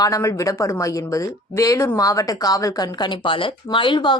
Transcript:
காணாமல் விடப்படுமா என்பது வேலூர் மாவட்ட காவல் கண்காணிப்பாளர் மயில்வாகனன்.